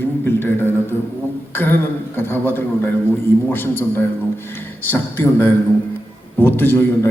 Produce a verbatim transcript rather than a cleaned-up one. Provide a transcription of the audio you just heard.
ഇൻബിൽറ്റായിട്ട് അതിനകത്ത് ഉഗ്രൻ കഥാപാത്രങ്ങളുണ്ടായിരുന്നു, ഇമോഷൻസ് ഉണ്ടായിരുന്നു, ശക്തി ഉണ്ടായിരുന്നു, പോത്ത് ജോയി ഉണ്ടായിരുന്നു.